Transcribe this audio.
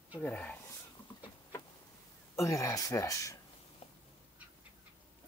Look at that. Look at that fish.